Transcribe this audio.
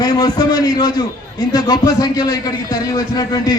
మేము వస్తామని ఈరోజు ఇంత గొప్ప సంఖ్యలో ఇక్కడికి తరలి వచ్చినటువంటి.